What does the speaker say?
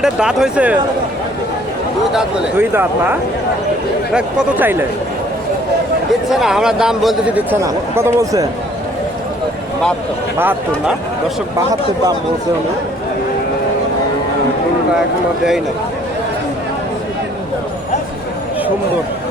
এটা দাঁত হয়েছে? দুই দাঁত বলে। দুই দাঁত না? এটা কত চাইলে? দিচ্ছে না, আমরা দাম বলতেছি, দিচ্ছে না। কত বলছে? 72। 72 না? দর্শক, 72 দাম বলছে উনি। গরুটা এখনো দেয় নাই। সুন্দর।